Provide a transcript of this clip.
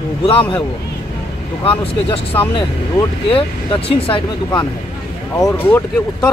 गोदाम है, वो दुकान उसके जस्ट सामने है, रोड के दक्षिण साइड में दुकान है और रोड के उत्तर।